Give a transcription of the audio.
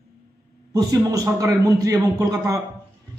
পশ্চিমবঙ্গ সরকারের মন্ত্রী এবং কলকাতা।